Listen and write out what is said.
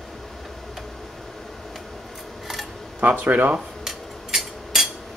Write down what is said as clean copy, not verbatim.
Pops right off.